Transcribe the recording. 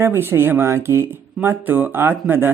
ವಿಷಯವಾಗಿ ಮತ್ತು ಆತ್ಮದ.